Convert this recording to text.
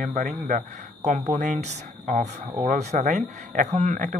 Remembering the components of oral saline. এখন একটা